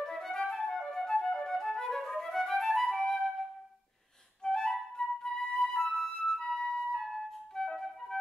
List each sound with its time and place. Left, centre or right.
0.0 s flute: centre
4.4 s flute: centre